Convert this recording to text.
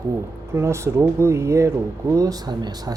9 플러스 로그 2의 로그 3의